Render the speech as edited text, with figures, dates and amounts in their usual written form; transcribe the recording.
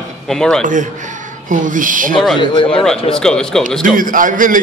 One more run. Okay. Holy shit. One more run. One more run. Let's go. Let's go. Let's go. Dude, I've been like.